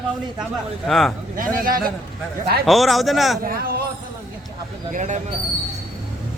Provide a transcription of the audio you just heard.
हा, हो, राहू दे ना.